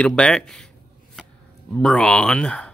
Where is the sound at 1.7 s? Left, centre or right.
Centre.